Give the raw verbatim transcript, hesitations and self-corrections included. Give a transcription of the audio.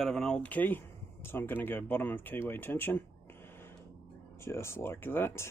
Out of an old key, so I'm going to go bottom of keyway tension, just like that.